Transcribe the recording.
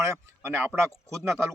મળે અને આપણા ખુદના તાલુકા.